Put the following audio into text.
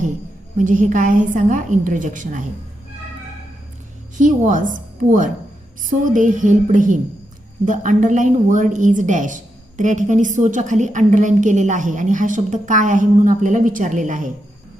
म्हणजे हे काय आहे सांगा? इंटरजेक्शन आहे. He was poor, so they helped him. The underlined word is dash. तर या ठिकाणी सोच्या खाली अंडरलाईन केलेला आहे आणि हा शब्द काय आहे म्हणून आपल्याला विचारलेला आहे.